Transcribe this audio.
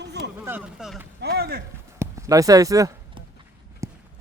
Nice nice.